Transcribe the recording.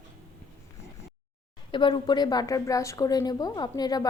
এবার উপরে butter brush করে নেব। আপনারা।